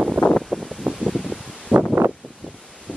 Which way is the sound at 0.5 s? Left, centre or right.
Centre.